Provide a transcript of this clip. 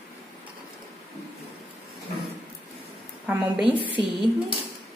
Com a mão bem firme.